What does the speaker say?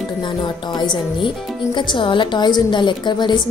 ఉంటున్నాను ఆ టాయ్స్ అన్నీ. ఇంకా చాలా టాయ్స్ ఉండాలి, ఎక్కడ పడేసి.